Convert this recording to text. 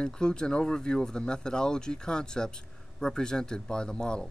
Includes an overview of the methodology concepts represented by the model.